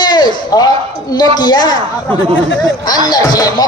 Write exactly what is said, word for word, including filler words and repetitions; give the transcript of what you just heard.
हा? नोकिया. अंदर से.